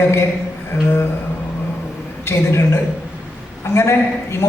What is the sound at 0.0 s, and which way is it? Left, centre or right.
Speech, left.